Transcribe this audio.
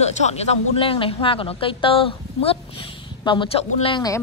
Lựa chọn cái dòng bun leng này, hoa của nó cây tơ, mướt. Vào một chậu bun leng này em.